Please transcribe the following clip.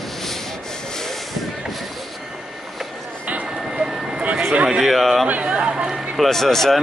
Estem aquí a Plaça de Sants.